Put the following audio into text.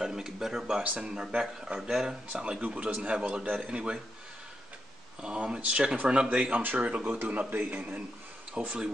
Try to make it better by sending our back our data. It's not like Google doesn't have all our data anyway. It's checking for an update. I'm sure it'll go through an update and hopefully.